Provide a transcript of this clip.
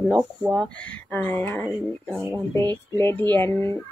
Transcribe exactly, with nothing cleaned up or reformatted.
Nok हुआ, and वहाँ पे एक लेडी एंड।